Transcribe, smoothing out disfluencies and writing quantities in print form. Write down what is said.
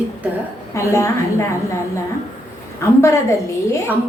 ಅಲ್ಲ ಅಲ್ಲ ಅಲ್ಲ ಅಲ್ಲ, ಅಂಬರದಲ್ಲಿ.